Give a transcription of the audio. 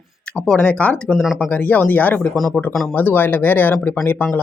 அப்போ உடனே கார்த்திக் வந்து நினைப்பாங்க, ரியா வந்து யார் இப்படி கொண்டு போட்டிருக்கணும், மதுவா இல்லை வேறு யாரும் இப்படி பண்ணியிருப்பாங்களா?